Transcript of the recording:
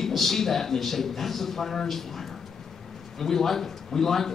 People see that and they say, that's the Flatirons Flyer. And we like it. We like it.